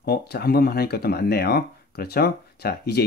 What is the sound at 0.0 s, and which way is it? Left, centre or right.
Speech, left.